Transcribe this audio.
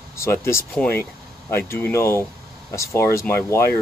So at this point, I do know, as far as my wire